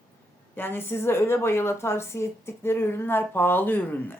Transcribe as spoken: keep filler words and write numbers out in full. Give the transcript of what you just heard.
Yani size öyle bayıla tavsiye ettikleri ürünler pahalı ürünler.